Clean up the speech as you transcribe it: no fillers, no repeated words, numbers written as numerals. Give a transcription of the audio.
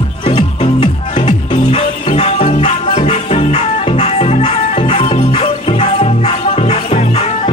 (no speech)